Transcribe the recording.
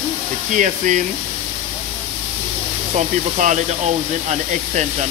The casing, some people call it the housing, and the extension.